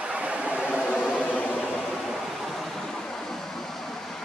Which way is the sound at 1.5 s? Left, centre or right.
Centre.